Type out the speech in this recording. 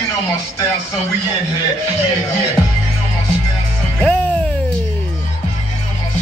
You know my style, so we in here. Yeah. You know my style, so Hey!